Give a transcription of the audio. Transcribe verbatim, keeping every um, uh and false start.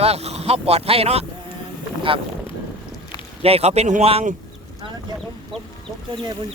ว่าเขาปลอดภัยเนาะ ครับ ใหญ่เขาเป็นห่วง อ่าเดี๋ยวผมผมผมส่วนใหญ่ผม